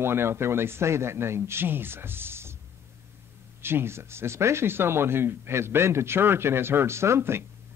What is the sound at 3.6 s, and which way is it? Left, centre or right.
Speech, right.